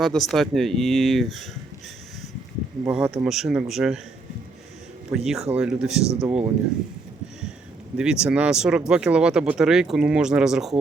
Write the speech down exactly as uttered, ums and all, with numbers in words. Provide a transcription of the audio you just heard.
Достатньо, і багато машинок вже поїхали, люди всі задоволені. Дивіться, на сорок два кіловати батарейку, ну, можна розраховувати.